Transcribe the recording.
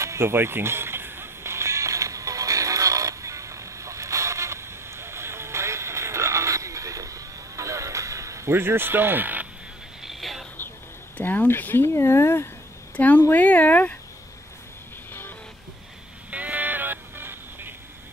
The Viking. Where's your stone? Down here. Down where?